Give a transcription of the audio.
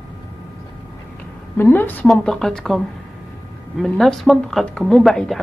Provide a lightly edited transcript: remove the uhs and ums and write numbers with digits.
من نفس منطقتكم، من نفس منطقتكم، مو بعيد.